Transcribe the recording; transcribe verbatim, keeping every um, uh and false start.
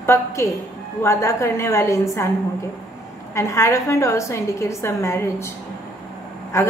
पक्के वादा करने वाले इंसान होंगे। And Hierophant also indicates the marriage. अगर।